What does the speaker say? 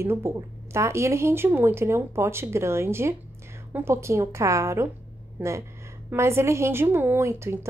No bolo, tá? E ele rende muito, ele é um pote grande, um pouquinho caro, né? Mas ele rende muito, então.